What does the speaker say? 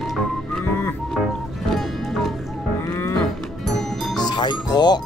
最高。